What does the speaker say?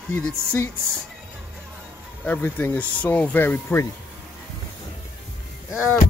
Heated seats. Everything is so very pretty.